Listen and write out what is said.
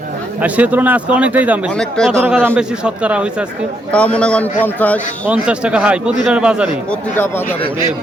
আর সে তুলনায় আজকে অনেকটাই দাম বেশি। কত অনেকটাই দাম টাকা দাম বেশি শতকরা হয়েছে আজকে? তা মনে করেন 50। 50 টাকা হাই প্রতিটার বাজারে। প্রতিটা বাজারে। ওরে।